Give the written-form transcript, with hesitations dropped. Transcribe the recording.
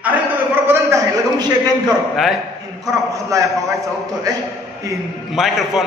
Arrinta way fara badan tahay, lagama sheekeyn karo. In koraan u hadlaya xoogaa, sababtoo ah in Microphone.